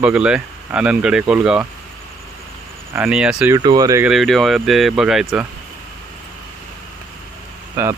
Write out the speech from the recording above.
बघलंय आनंदकडे कोलगाव आणि असं यूट्यूबवर वगैरे व्हिडिओमध्ये बघायचं. तर.